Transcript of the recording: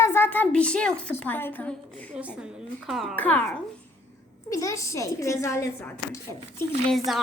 Zaten bir şey yok Spike'tan. Göstermedim. Carl. Carl. Bir de şey. Tik rezalet zaten. Evet, Tik rezalet.